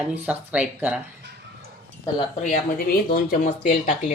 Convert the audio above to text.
आणि सबस्क्राईब करा. चला तर यामध्ये मी 2 चम्मच तेल टाकले.